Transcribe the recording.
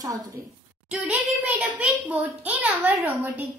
Chaudhary. Today we made a big boat in our robotic.